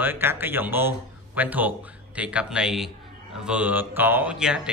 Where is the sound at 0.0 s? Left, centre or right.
Centre.